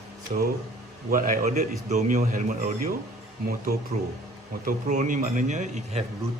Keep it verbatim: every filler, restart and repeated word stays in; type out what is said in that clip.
So what I ordered is Domio Helmet Audio Moto Pro. Moto Pro ni maknanya it have Bluetooth.